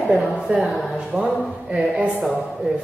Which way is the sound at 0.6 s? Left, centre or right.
Centre.